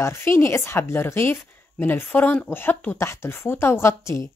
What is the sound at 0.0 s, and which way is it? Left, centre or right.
A woman's voice, left.